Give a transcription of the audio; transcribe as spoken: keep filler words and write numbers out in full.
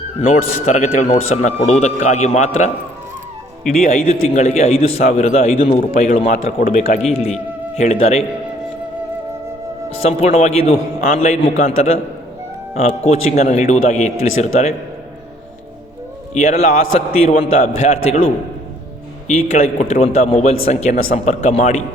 Notes, ತರಗತಿಗಳ ನೋಟ್ಸನ್ನು ಕೊಡುವುದಕ್ಕಾಗಿ ಮಾತ್ರ ಇಡೀ ಐದು ತಿಂಗಳಿಗೆ ಐದು ಸಾವಿರದ ಐದು ನೂರು ರೂಪಾಯಿಗಳು ಮಾತ್ರ ಕೊಡಬೇಕಾಗಿ ಇಲ್ಲಿ ಹೇಳಿದ್ದಾರೆ. ಸಂಪೂರ್ಣವಾಗಿ ಇದು ಆನ್ಲೈನ್ ಮುಖಾಂತರ ಕೋಚಿಂಗನ್ನು ನೀಡುವುದಾಗಿ ತಿಳಿಸಿರುತ್ತಾರೆ. ಯಾರೆಲ್ಲ ಆಸಕ್ತಿ ಇರುವಂಥ ಅಭ್ಯರ್ಥಿಗಳು ಈ ಕೆಳಗೆ ಕೊಟ್ಟಿರುವಂಥ ಮೊಬೈಲ್ ಸಂಖ್ಯೆಯನ್ನು ಸಂಪರ್ಕ ಮಾಡಿ.